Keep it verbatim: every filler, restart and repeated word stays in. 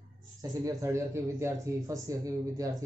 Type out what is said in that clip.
Second year, third year के विद्यार्थी, first year के भी विद्यार्थी।